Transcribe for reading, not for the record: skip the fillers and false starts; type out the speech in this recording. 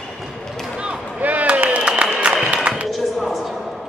16.